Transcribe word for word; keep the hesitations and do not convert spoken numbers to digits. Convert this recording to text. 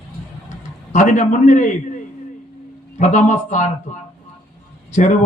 അതിന്റെ മുൻനിരയിൽ പ്രഥമ സ്ഥാനത്ത് ചെറു.